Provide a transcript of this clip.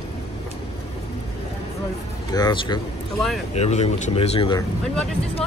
Yeah, that's good. I want it. Yeah, everything looks amazing in there. And what is this one?